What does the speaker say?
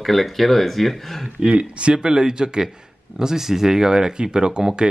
Que le quiero decir, y siempre le he dicho que, no sé si se llega a ver aquí, pero como que